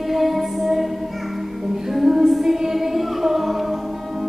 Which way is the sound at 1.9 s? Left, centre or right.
Centre.